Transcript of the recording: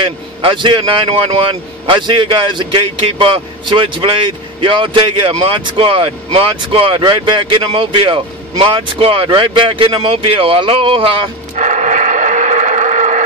I see a 911. I see you guys, a Gatekeeper, Switchblade. Y'all take it. Mod Squad, Mod Squad, right back in the mobile. Mod Squad, right back in the mobile. Aloha.